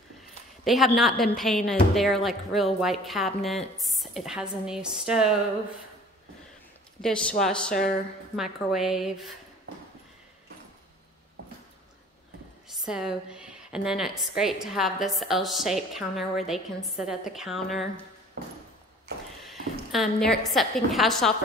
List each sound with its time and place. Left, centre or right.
0.7 s a woman's voice: centre
7.0 s a woman's voice: centre
12.6 s a woman's voice: centre
19.1 s a sound: right
19.4 s a woman's voice: centre